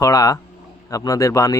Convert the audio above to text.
ছড়া আপনাদের বানিয়ে।